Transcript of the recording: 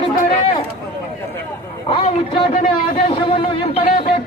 ಆ ಉಚ್ಚಾಟನೆ ಆದೇಶವನ್ನು ಹಿಂಪಡೆಯಬೇಕು.